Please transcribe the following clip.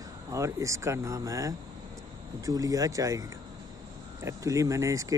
और इसका नाम है Julia child. Actually मैंने इसके